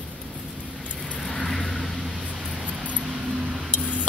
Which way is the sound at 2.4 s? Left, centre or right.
Centre.